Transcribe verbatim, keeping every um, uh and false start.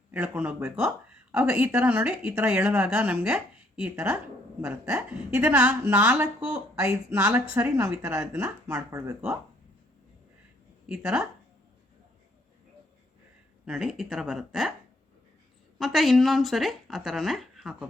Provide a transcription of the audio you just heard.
ಎಳ್ಕೊಂಡು ಹೋಗಬೇಕು. ಆವಾಗ ಈ ಥರ ನೋಡಿ, ಈ ಥರ ಎಳೆದಾಗ ನಮಗೆ ಈ ಥರ ಬರುತ್ತೆ. ಇದನ್ನು ನಾಲ್ಕು ಐದು ನಾಲ್ಕು ಸರಿ ನಾವು ಈ ಥರ ಇದನ್ನು ಮಾಡ್ಕೊಳ್ಬೇಕು. ಈ ಥರ ನೋಡಿ, ಈ ಥರ ಬರುತ್ತೆ. ಮತ್ತು ಇನ್ನೊಂದು ಸರಿ ಆ ಥರನೇ ಹಾಕೋಬೇಕು.